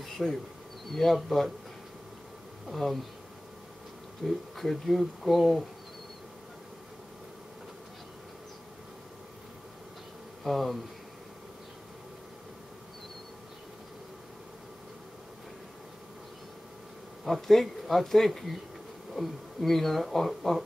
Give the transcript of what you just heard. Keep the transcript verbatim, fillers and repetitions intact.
Save. Yeah, but um, do, could you go? Um, I think I think you. I mean, I, I,